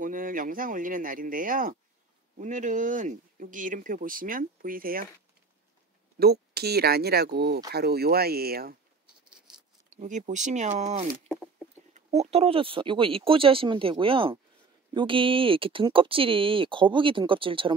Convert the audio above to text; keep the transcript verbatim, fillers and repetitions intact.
오늘 영상 올리는 날인데요. 오늘은 여기 이름표 보시면 보이세요? 녹기란이라고 바로 요 아이예요. 여기 보시면 어 떨어졌어. 이거 입고지 하시면 되고요. 여기 이렇게 등껍질이 거북이 등껍질처럼.